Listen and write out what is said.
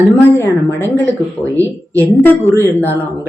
அந்த மாதிரியான மடங்களுக்கு போய் எந்த குரு இருந்தாலும் அவங்க.